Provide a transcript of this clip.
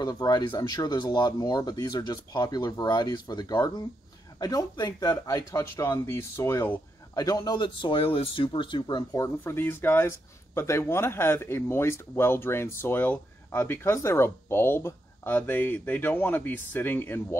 For the varieties, I'm sure there's a lot more, but these are just popular varieties for the garden. I don't think that I touched on the soil. I don't know that soil is super, super important for these guys, but they want to have a moist, well-drained soil. Because they're a bulb, they don't want to be sitting in water.